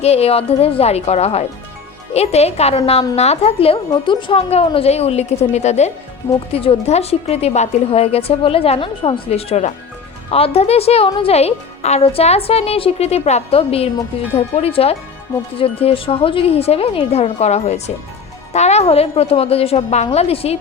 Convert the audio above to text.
এই অধ্যাদেশ জারি করা হয়। এতে কারো নাম না থাকলেও নতুন সংজ্ঞা অনুযায়ী উল্লিখিত নেতাদের মুক্তিযোদ্ধার স্বীকৃতি বাতিল হয়ে গেছে বলে জানান সংশ্লিষ্টরা। অধ্যাদেশে অনুযায়ী আরও 4 শ্রেণীর স্বীকৃতিপ্রাপ্ত বীর মুক্তিযোদ্ধার পরিচয় মুক্তিযুদ্ধের সহযোগী হিসেবে নির্ধারণ করা হয়েছে। তারা হলেন প্রথমত যেসব বাংলাদেশি